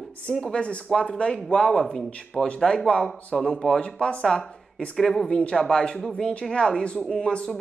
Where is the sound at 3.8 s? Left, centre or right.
Left.